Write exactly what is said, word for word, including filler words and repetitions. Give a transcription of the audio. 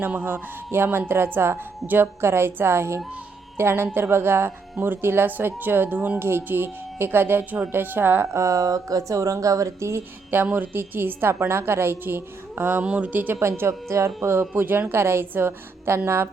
नमः या मंत्राचा जप करायचा आहे. त्यानंतर बघा, मूर्तीला स्वच्छ धुवून घ्यायची. एखाद्या छोट्याशा चौरंगावरती त्या मूर्तीची स्थापना करायची. मूर्तीचे पंचोपचार प पूजन करायचं त्यांना.